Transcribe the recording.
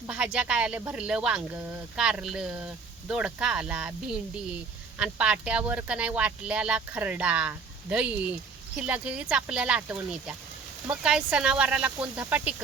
भाज्या काय आल्या, भरलं वांग, कारलं, दोडका आला, भेंडी आणि पाट्यावर का नाही वाटल्याला खरडा, दही, ही लगेच आपल्याला आठवण येत्या. मग काय सणावाराला कोण धपाटी.